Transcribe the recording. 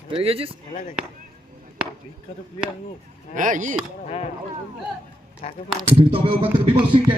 পেরে গেছিস? হ্যাঁ, ই। ফিরতে হবে ওখান থেকে বিমল সিংকে।